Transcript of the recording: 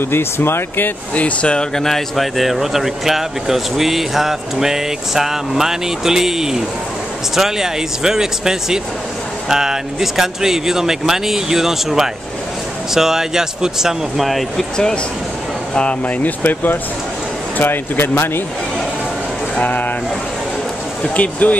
This market is organized by the Rotary Club because we have to make some money to live. Australia is very expensive, and in this country if you don't make money, you don't survive. So I just put some of my pictures, my newspapers, trying to get money and to keep doing.